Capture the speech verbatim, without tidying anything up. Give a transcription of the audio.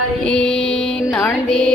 ઈ નણદી.